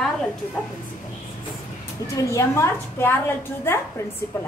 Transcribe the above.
Parallel to the principal axis. It will emerge parallel to the principal.